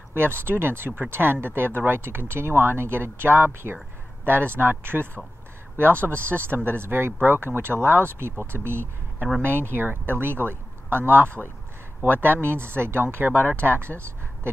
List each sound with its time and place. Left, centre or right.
0.1 s speech: right
9.7 s speech: right